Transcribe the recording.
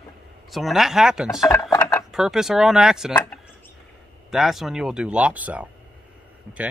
So when that happens, purpose or on accident, that's when you will do lop sow. Okay?